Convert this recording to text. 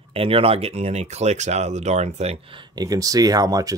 And you're not getting any clicks out of the darn thing. You can see how much